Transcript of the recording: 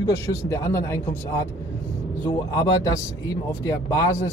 Überschüssen der anderen Einkunftsart. So, aber das eben auf der Basis